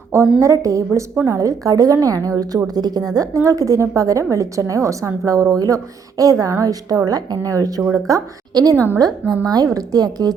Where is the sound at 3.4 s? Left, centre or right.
Right.